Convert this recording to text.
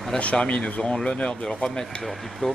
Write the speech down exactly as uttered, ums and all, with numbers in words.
À la Charmille, nous aurons l'honneur de remettre leur diplôme.